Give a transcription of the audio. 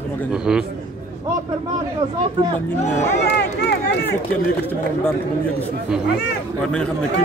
Dama gagné. Pour man ñun ñaar, il faut kenn yëkkati ci morom daan ko ba mu yegg suuf. Waaye nañ xam ne kii.